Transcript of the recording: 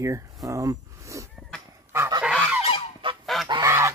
Here.